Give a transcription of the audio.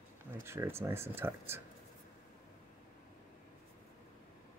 Make sure it's nice and tucked.